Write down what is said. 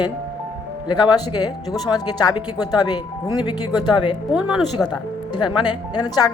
লেখাপড়া শিখে যুব সমাজকে চা বিক্রি করতে হবে, ঘুগনি বিক্রি করতে হবে, কোন মানসিকতা? যেখানে চা।